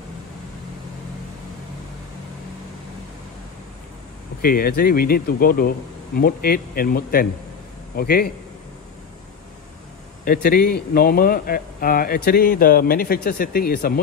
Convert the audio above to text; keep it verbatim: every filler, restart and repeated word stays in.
Okay, actually we need to go to mode eight and mode ten. Okay. Actually normal, uh, uh, actually the manufacturer setting is a mode.